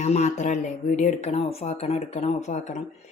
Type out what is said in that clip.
ഞാൻ മാത്രമല്ലേ വീഡിയോ എടുക്കണം, ഓഫാക്കണം, എടുക്കണം, ഓഫാക്കണം.